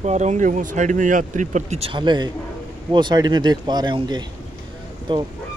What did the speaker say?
पा रहे होंगे वो साइड में यात्री प्रतीक्षालय है, वो साइड में देख पा रहे होंगे। तो।